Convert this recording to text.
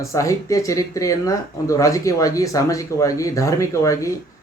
ಸಾಹಿತ್ಯ ಚರಿತ್ರೆಯನ್ನು ಒಂದು ರಾಜಕೀಯವಾಗಿ, ಸಾಮಾಜಿಕವಾಗಿ, ಧಾರ್ಮಿಕವಾಗಿ.